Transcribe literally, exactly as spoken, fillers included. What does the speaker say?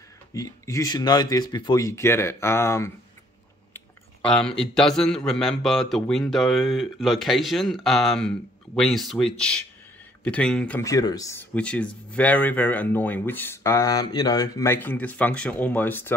You, you should know this before you get it. Um, um, it doesn't remember the window location um, when you switch between computers, which is very, very annoying, which, um, you know, making this function almost